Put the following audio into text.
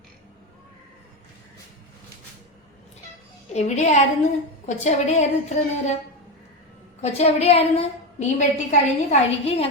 എവിടെയായിരുന്നു കൊച്ചെവിടെയായിരുന്നു ഇത്ര നേരം? കൊച്ചെവിടെയായിരുന്നു? മീൻ വെട്ടി കഴിഞ്ഞ് കഴുകി ഞാൻ.